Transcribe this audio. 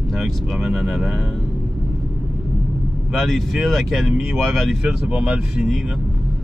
Il y en a un qui se promène en avant. Valleyfield, Accalmie. Ouais, Valleyfield, c'est pas mal fini, là.